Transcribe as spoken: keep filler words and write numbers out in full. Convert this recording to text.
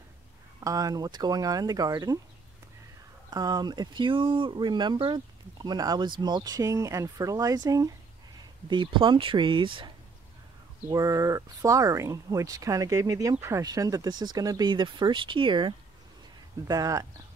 On what's going on in the garden. Um, if you remember when I was mulching and fertilizing, the plum trees were flowering, which kind of gave me the impression that this is gonna be the first year that